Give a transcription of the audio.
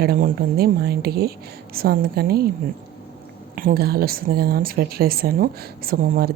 ఉంటుంది మా ఇంటికి. సో అందుకని గాలి వస్తుంది కదా అని స్వెటర్ వేసాను. సో మా మరిది.